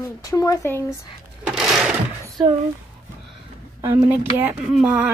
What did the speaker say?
Two more things. So I'm gonna get my